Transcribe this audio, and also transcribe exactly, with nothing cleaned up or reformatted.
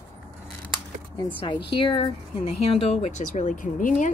Inside here in the handle, which is really convenient.